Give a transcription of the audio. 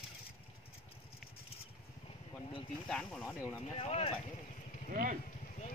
Còn đường kính tán của nó đều là 1m6 m7 hết rồi.